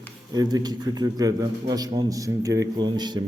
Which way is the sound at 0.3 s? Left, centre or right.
Centre.